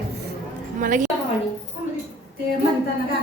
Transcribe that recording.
मला. ते म्हणताना.